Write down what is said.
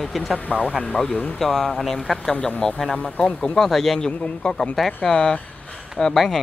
Chính sách bảo hành bảo dưỡng cho anh em khách trong vòng 1-2 năm. Cũng có thời gian Dũng cũng có cộng tác bán hàng.